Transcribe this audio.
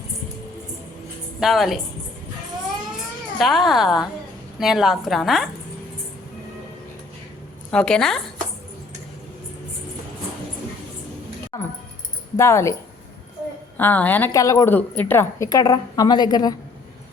దావాలి దా, నేను లాక్కురానా? ఓకేనా? దావాలి. వెనక్కి వెళ్ళకూడదు, ఇట్రా, ఇక్కడ రా, అమ్మ దగ్గర రా.